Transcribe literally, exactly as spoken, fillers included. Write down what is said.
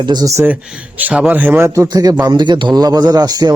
Address হচ্ছে সাভার হেমায়তপুর থেকে বাম দিকে ধল্লা বাজার আসলে।